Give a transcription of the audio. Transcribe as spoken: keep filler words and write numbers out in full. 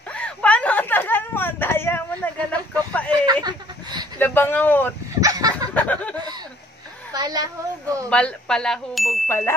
Paano ang tagal mo? Ang daya mo, naghanap ka pa eh. Labangot. Palahubog. Bal palahubog pala.